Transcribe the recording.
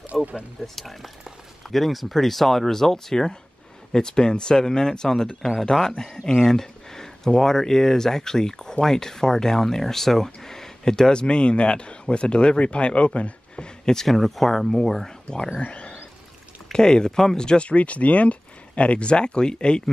Open this time. Getting some pretty solid results here. It's been 7 minutes on the dot, and the water is actually quite far down there. So it does mean that with the delivery pipe open, it's going to require more water. Okay, the pump has just reached the end at exactly 8